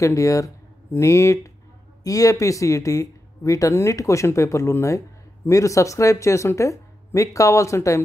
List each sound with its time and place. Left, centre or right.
0.0 s speech: left